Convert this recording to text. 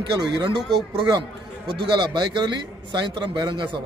ఈ రెండు ప్రోగ్రాం పొద్దుగాల బైక్ ర్యాలీ, సాయంత్రం బహిరంగ సభ.